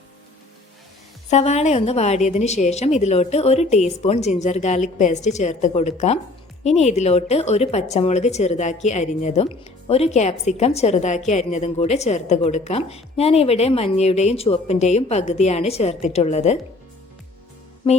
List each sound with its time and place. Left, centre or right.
1.3 s a woman's voice: left